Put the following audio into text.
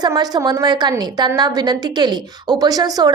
समाज समन्वयकांनी त्यांना विनंती केली, उपोषण सोडा.